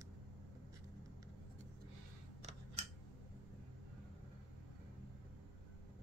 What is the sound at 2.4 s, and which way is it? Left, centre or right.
Scissors, centre.